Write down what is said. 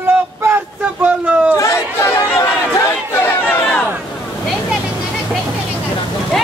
प्यार से बोलो। जय तेलंगाना, जय तेलंगाना। जై తెలంగాణ, జై తెలంగాణ.